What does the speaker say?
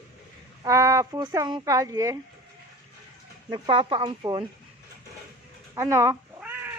Ah, pusang kalye. Nagpapaampon. Ano?